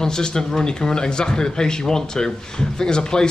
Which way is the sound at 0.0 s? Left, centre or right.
Centre.